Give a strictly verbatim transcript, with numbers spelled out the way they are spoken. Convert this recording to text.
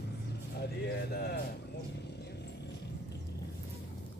Ali era.